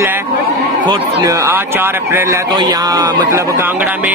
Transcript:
है, आज 4 अप्रैल है, तो यहाँ मतलब कांगड़ा में।